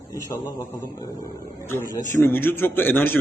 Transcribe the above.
İnşallah bakalım göreceğiz. Şimdi vücut çok da enerji.